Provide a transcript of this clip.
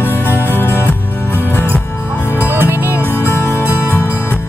มือไม่นิ่ง